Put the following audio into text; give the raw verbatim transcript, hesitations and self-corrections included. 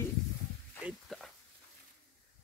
Eita.